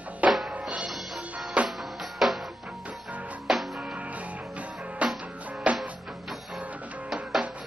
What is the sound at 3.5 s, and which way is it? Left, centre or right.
Music, centre.